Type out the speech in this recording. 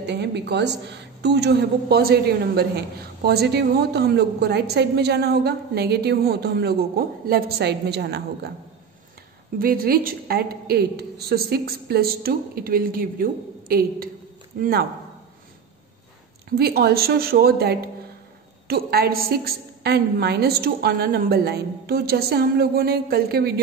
हैं because 2 जो है वो पॉजिटिव नंबर है। पॉजिटिव हो तो हम लोगों को राइट साइड में जाना होगा, नेगेटिव हो तो हम लोगों को लेफ्ट साइड में जाना होगा। We reach at 8, so 6 plus 2 it will give you 8. Now we also show that to add 6 and -2 on a number line. तो जैसे हम लोगों ने कल के वीडियो